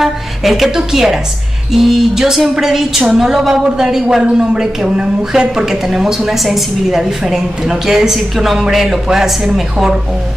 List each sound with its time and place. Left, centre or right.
0.0 s a woman's voice: centre